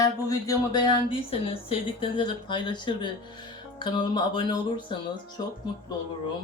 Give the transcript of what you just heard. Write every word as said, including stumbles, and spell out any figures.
Eğer bu videomu beğendiyseniz sevdiklerinizle de paylaşır ve kanalıma abone olursanız çok mutlu olurum.